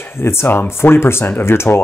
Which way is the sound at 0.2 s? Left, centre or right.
Left.